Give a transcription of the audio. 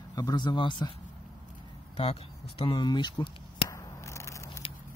Образовался. Так, установим мышку.